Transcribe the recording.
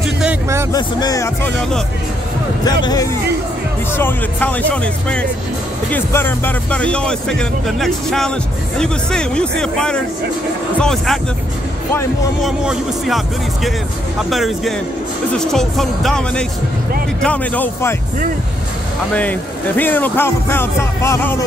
You think, man? Listen, man, I told y'all, look, Devin Haney, he's showing you the talent, he's showing the experience. It gets better and better and better. He always taking the next challenge. And you can see it. When you see a fighter that's always active, fighting more and more and more, you can see how good he's getting, how better he's getting. This is total domination. He dominated the whole fight. I mean, if he ain't in no pound for pound top five, I don't know.